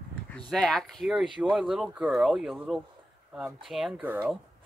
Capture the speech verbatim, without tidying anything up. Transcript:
Zach, here is your little girl, your little um, tan girl.